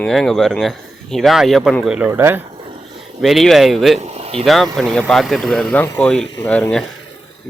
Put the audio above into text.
இங்கே பாருங்கள், இதான் ஐயப்பன் கோயிலோட வெளிவாய்வு. இதான் இப்போ நீங்கள் பார்த்துட்டு இருக்கிறது தான் கோயில். பாருங்க.